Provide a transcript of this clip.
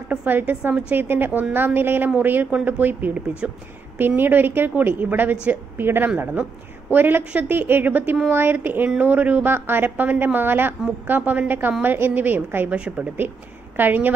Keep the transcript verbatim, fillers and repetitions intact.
Felt സമുച്ചയത്തിന്റെ ഒന്നാം നിലയിലെ മുറിയിൽ കൊണ്ടുപോയി പീഡിപ്പിച്ചു. പിന്നീട് ഒരിക്കൽ കൂടി ഇവിടെ വെച്ച് പീഡനം നടന്നു. ഒരു ലക്ഷത്തി എഴുപത്തി മൂവായിരത്തി എണ്ണൂറ് രൂപ, അരപ്പവന്റെ മാല, മുക്കാ പവന്റെ കമ്മൽ എന്നിവയും കൈവശപ്പെടുത്തി. കഴിഞ്ഞ.